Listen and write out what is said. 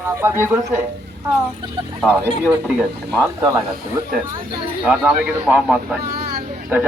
আব্বা বিয়ে করেছে? হ্যাঁ, এটি আবার ঠিক আছে, মাল চালাক আছে, বুঝছেন? তার নামে কিন্তু মোহাম্মদ নাই। তাই।